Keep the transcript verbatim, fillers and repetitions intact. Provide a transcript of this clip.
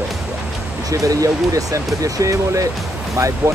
Ricevere gli auguri è sempre piacevole, ma è buono.